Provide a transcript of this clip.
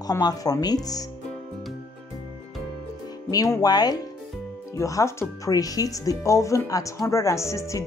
Come out from it. Meanwhile, you have to preheat the oven at 160